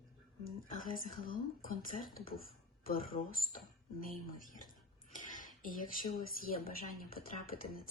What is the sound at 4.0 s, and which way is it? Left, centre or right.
Speech, left.